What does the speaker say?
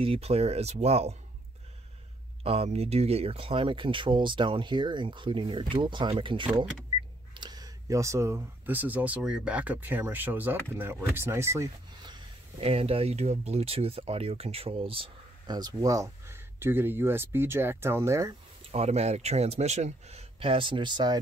CD player as well. You do get your climate controls down here, including your dual climate control. This is also where your backup camera shows up, and that works nicely. And you do have Bluetooth audio controls as well. Do get a USB jack down there, automatic transmission, passenger side.